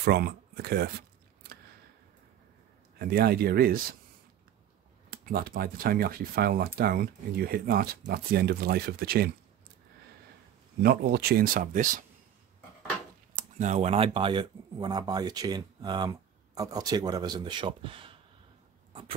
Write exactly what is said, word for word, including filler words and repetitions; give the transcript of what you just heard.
From the kerf. And the idea is that by the time you actually file that down and you hit that, that's the end of the life of the chain. Not all chains have this. Now, when I buy it, when I buy a chain, um, I'll, I'll take whatever's in the shop. I